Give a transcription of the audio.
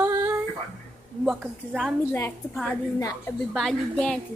Welcome to Zombie Like the Party, not everybody dances.